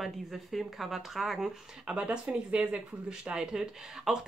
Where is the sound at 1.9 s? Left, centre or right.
Right.